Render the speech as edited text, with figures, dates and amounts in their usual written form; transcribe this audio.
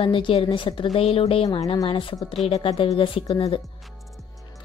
വന്നുചേരുന്ന ശത്രുതയിലൂടെയുമാണ് മാനസപുത്രിയുടെ കഥ വികസിക്കുന്നത്.